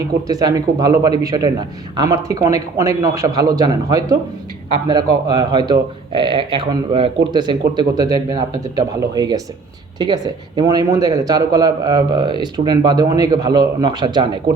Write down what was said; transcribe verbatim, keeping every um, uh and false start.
করতেছি, আমি খুব ভালো পারি, বিষয়টা না। আমার থেকে অনেক অনেক নকশা ভালো জানেন হয়তো আপনারা, হয়তো এখন করতেছেন, করতে করতে দেখবেন আপনাদেরটা ভালো হয়ে গেছে, ঠিক আছে। এমন এমন দেখা যায় চারুকলা স্টুডেন্ট বাদে অনেক ভালো নকশা জানে।